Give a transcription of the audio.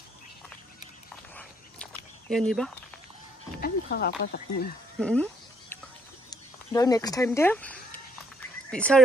Ia niba. Da next time de bi·sa.